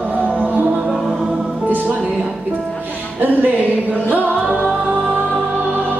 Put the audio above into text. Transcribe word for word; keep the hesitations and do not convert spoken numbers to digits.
Het is lang, hè, ja, ik weet het. Een leven lang.